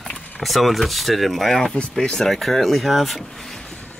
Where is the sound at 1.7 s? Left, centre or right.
Centre.